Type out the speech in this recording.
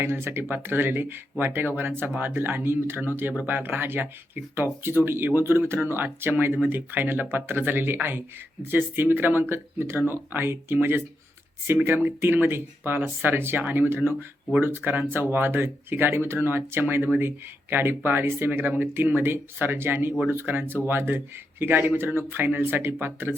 फायनलसाठी पात्र झालेले. वाटेगावकरांचा बादल आणि मित्रांनो त्याबरोबर राजा ही टॉपची जोडी, A1 जोडी मित्रांनो आजच्या मैदानामध्ये फायनलला पात्र झालेली आहे. जे सेमी क्रमांक मित्रांनो आहे ती म्हणजे सेमी क्रमांक 3मध्ये पाहिला सर्जा आणि मित्रांनो वडूजकरांचा वादळ ही गाडी मित्रांनो आजच्या मैदानामध्ये गाडी पाहिली. सेमी क्रमांक 3मध्ये सर्जा आणि वडूजकरांचं वादळ ही गाडी मित्रांनो फायनलसाठी पात्र.